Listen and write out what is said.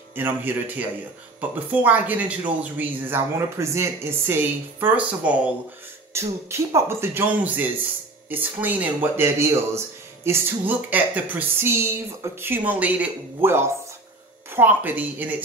And I'm here to tell you. But before I get into those reasons, I want to present and say, first of all, to keep up with the Joneses, explaining what that is, is to look at the perceived accumulated wealth, property, and